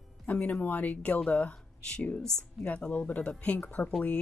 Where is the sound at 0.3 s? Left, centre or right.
Left.